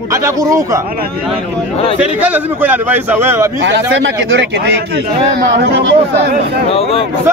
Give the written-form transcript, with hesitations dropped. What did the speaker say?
Atakuruka. Serikali lazima ikuwe na advisor wewe. Anasema Kithure Kindiki.